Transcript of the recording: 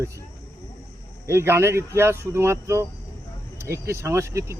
এই গানের ইতিহাস শুধুমাত্র একটি সাংস্কৃতিক।